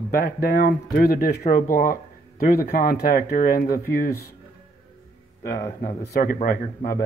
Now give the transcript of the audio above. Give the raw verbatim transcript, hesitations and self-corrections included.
Back down through the distro block, through the contactor and the fuse, uh, no, the circuit breaker, my bad.